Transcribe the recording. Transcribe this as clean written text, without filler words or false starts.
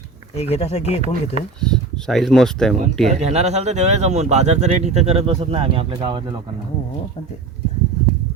हे घेत असं घे, कोण घेतोय? साईज मस्त आहे, मोठी आहे. घेणार असाल तर देऊया जमून. बाजारचा रेट इथं करत बसत नाही आम्ही आपल्या गावातल्या लोकांना. हो, पण ते.